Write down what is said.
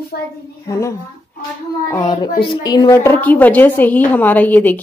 है ना। और उस इन्वर्टर की वजह से ही हमारा ये देखिए।